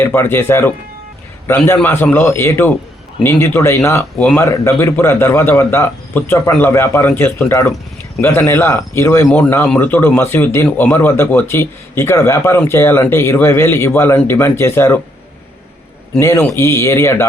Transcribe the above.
ఏర్పాటు చేశారు. రంజాన్ మాసంలో A2 నిందితుడైన ఒమర్ డబీర్పుర దర్వాజా వద్ద పుచ్చపండ్ల వ్యాపారం చేస్తుంటాడు. గత నెల 23న మృతుడు మసీయుద్దీన్ ఒమర్ వద్దకు వచ్చి ఇక్కడ వ్యాపారం చేయాలంటే 20,000 ఇవ్వాలని డిమాండ్ చేశారు. నేను ఈ ఏరియా.